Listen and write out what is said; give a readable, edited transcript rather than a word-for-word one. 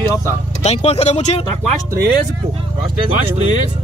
Otário. Tá em quanto? Cadê o motivo? Tá quase 13, pô. Quase 13. Quase 13.